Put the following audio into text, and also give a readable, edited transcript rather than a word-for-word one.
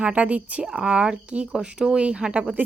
হাঁটা দিচ্ছি। আর কি কষ্ট এই হাঁটা পথে।